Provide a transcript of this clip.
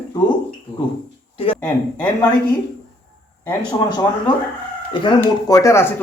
2 2, ঠিক আছে। N, N মানে কি? এন সমান সমান হলো এখানে মোট কয়টা রাশি।